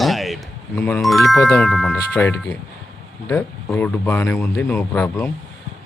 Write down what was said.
ఇంక మనం వెళ్ళిపోతూ ఉంటామంట స్ట్రైట్కి. అంటే రోడ్డు బాగానే ఉంది, నో ప్రాబ్లం.